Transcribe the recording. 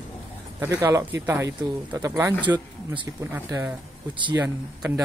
Tapi kalau kita itu tetap lanjut meskipun ada ujian kendala.